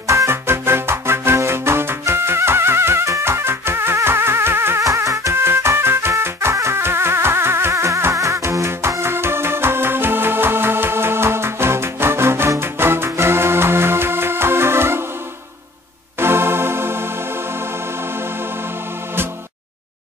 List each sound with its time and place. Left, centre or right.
0.0 s music: right
4.8 s music: right
16.2 s music: right